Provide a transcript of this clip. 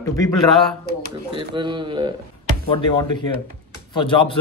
To people, ra. To people, what they want to hear for job.